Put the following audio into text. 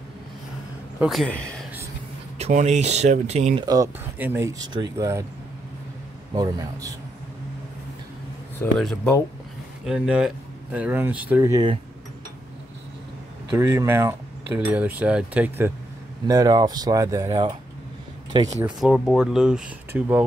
Okay, 2017 up M8 Streetglide motor mounts. So there's a bolt and a nut that runs through here, through your mount, through the other side. Take the nut off, slide that out. Take your floorboard loose, two bolts.